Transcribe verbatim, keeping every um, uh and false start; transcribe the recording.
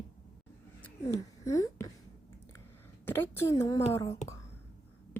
Угу. Третій номерок.